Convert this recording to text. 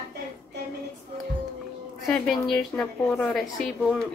7 years na puro resibong.